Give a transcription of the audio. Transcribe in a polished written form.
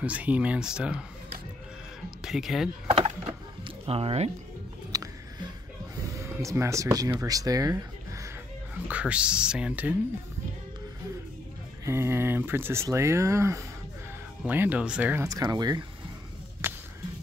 There's He-Man stuff. Pighead. Alright. There's Masters Universe there. Krrsantan. And Princess Leia. Lando's there. That's kind of weird.